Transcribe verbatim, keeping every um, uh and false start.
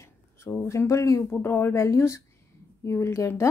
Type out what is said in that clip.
So simple, you put all values, you will get the.